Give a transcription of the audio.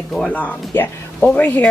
Go along. Yeah, over here.